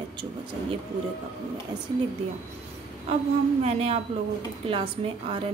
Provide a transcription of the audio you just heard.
HO बचा, ये पूरे का पूरा ऐसे लिख दिया। अब मैंने आप लोगों को क्लास में RNA।